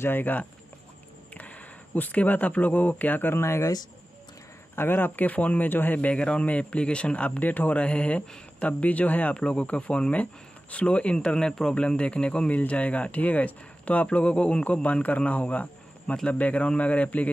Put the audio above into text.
जाएगा। उसके बाद आप लोगों को क्या करना है गाइस, अगर आपके फ़ोन में जो है बैकग्राउंड में एप्लीकेशन अपडेट हो रहे हैं तब भी जो है आप लोगों के फ़ोन में slow internet problem देखने को मिल जाएगा। ठीक है गाइस, तो आप लोगों को उनको बंद करना होगा। मतलब बैकग्राउंड में अगर एप्लीकेशन